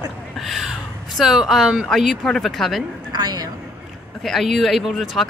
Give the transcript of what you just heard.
So, are you part of a coven? I am. Okay, are you able to talk